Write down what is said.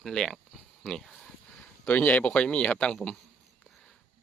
มันแหลงนี่ ตัวใหญ่บ่ค่อยมีครับตั้งผม